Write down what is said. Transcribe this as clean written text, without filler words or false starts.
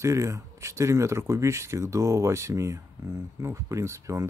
4 метра кубических до 8. Ну, в принципе, он